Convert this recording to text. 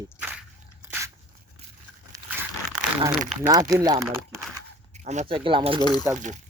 আর না কিনলে আমার কি, আমার সাইকেল আমার ঘরেই থাকবো।